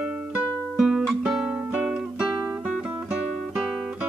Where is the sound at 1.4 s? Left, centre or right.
Centre.